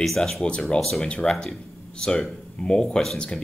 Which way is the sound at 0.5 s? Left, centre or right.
Centre.